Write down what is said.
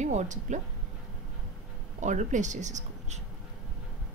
వాట్సాప్లో order place చేసేసుకోవచ్చు.